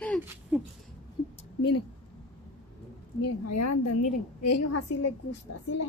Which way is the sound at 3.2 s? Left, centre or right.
Left.